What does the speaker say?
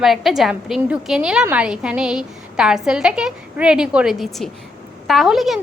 আবার একটা জাম্পরিং ঢুকিয়ে নিলাম, আর এখানে এই টার্সেলটাকে রেডি করে দিচ্ছি। তাহলে কিন্তু।